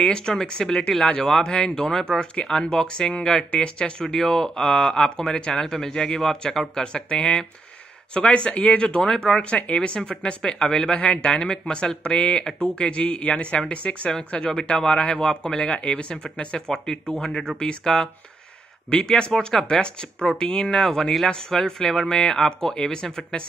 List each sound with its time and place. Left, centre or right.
0.0 s speech: centre
1.0 s speech: left
1.9 s speech: centre
5.6 s speech: centre
6.8 s speech: left
9.4 s speech: left
14.5 s speech: centre
19.3 s speech: centre